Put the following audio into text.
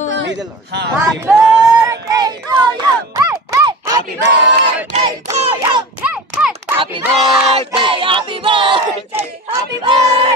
Middle. Happy birthday to you! Hey, hey! Happy birthday to you! Hey, hey! Happy birthday! Happy birthday! Happy birthday!